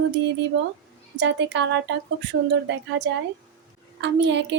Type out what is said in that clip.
দিয়ে দিব, যাতে কালারটা খুব সুন্দর দেখা যায়। আমি একে।